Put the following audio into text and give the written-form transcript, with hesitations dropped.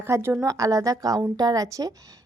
রাখার জন্য আলাদা কাউন্টার আছে।